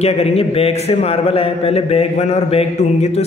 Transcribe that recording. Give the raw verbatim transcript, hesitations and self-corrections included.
क्या करेंगे, बैग से मार्बल आया, पहले बैग वन और बैग टू होंगे तो।